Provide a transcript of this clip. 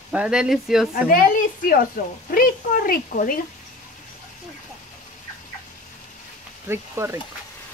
Va delicioso. Delicioso. Rico, rico, diga. Rico, rico.